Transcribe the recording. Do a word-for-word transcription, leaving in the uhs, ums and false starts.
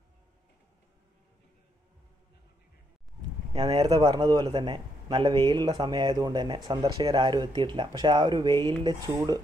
ഞാൻ നേരത്തെ പറഞ്ഞതുപോലെ തന്നെ നല്ല വെയിലുള്ള സമയമായതുകൊണ്ട് തന്നെ സന്ദർശകരാരും എത്തിയിട്ടില്ല. പക്ഷേ ആ ഒരു വെയിലിന്റെ ചൂട്.